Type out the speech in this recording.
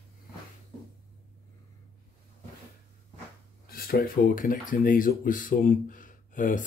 Just straightforward connecting these up with some